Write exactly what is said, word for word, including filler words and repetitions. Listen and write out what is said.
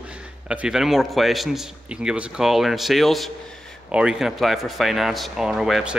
If you have any more questions, you can give us a call in sales, or you can apply for finance on our website.